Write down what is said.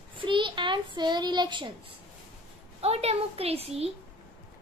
Free and fair elections. A democracy.